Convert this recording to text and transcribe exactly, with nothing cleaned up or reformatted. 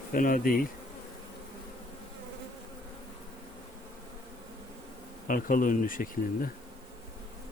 Fena değil. Arkalı önlü şeklinde.